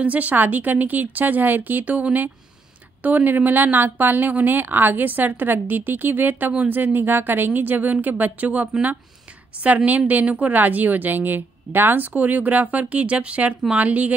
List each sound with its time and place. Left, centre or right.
0.0 s a woman's voice: right